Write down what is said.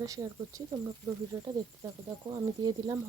Share করছি, তোমরা পুরো ভিডিওটা দেখতে থাকো। দেখো আমি দিয়ে দিলাম।